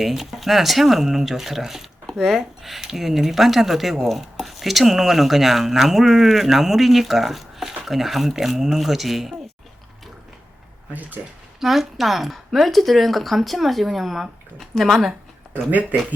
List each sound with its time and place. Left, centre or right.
0.0 s speech: centre
11.6 s speech: centre
15.7 s speech: right